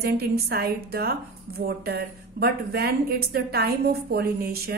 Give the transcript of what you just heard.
Inside the water. But when it's the time of pollination,